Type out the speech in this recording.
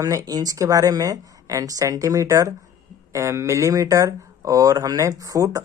हमने इंच के बारे में and centimetre, millimetre और हमने फुट।